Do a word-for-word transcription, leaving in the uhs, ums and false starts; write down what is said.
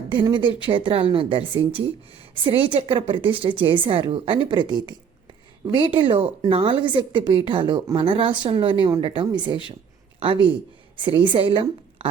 పద్దెనిమిది క్షేత్రాలను దర్శించి శ్రీచక్ర ప్రతిష్ఠ చేశారు అని ప్రతీతి. వీటిలో నాలుగు శక్తి పీఠాలు మన రాష్ట్రంలోనే ఉండటం విశేషం. అవి శ్రీశైలం.